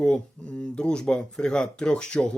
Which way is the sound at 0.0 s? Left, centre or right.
Centre.